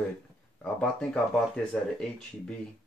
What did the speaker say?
I think I bought this at a HEB.